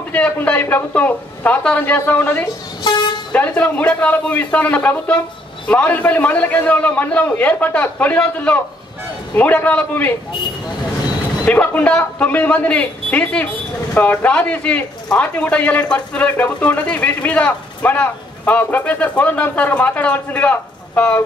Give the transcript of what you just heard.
చేయకుండా ఈ ప్రభుత్వం తాత్సారం చేస్తూ ఉన్నది. దళితులకు 3 ఎకరాల భూమి ఇస్తానన్న ప్రభుత్వం మాడుగులపల్లి మండల కేంద్రంలో మండలం ఏర్పడ్డ తొలి రోజుల్లో 3 ఎకరాల భూమి ఇవ్వకుండా 9 మందిని తీసి డ్రా తీసి ఆర్టీ కూడా ఇయ్యలేని పరిస్థితుల్లో ప్రభుత్వం ఉన్నది. వీటి మీద మన ప్రొఫెసర్ కోదండరామ్ సార్ మాట్లాడవలసిందిగా.